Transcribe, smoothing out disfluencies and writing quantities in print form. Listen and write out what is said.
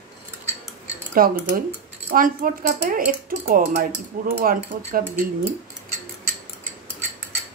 টক দই 1/4 কাপেরও একটু কম আর কি, পুরো 1/4 কাপ দিইনি।